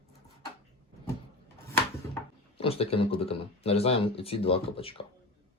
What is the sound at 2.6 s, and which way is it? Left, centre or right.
Speech, centre.